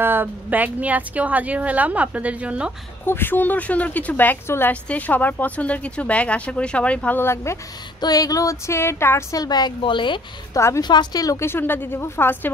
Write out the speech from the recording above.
Bag নিয়ে আজকেও হাজির হলাম আপনাদের জন্য। খুব সুন্দর সুন্দর কিছু ব্যাগ চলে আসছে, সবার পছন্দের কিছু ব্যাগ, আশা করি সবারই ভালো লাগবে। তো এগুলো হচ্ছে টার্সেল ব্যাগ বলে। তো আমি ফার্স্টে লোকেশনটা দিয়ে দেবো। ফার্স্টে।